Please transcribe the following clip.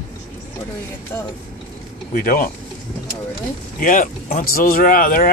Where do we get those? We don't. Oh, really? Yep. Once those are out, they're